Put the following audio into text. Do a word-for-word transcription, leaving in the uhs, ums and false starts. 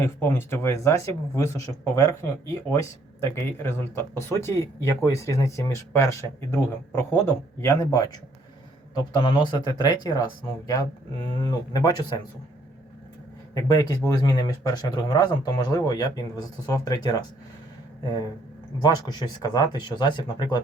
Повністю весь засіб, висушив поверхню, і ось такий результат. По суті, якоїсь різниці між першим і другим проходом я не бачу. Тобто наносити третій раз, ну, я ну, не бачу сенсу. Якби якісь були зміни між першим і другим разом, то, можливо, я б і застосував третій раз. Е, важко щось сказати, що засіб, наприклад,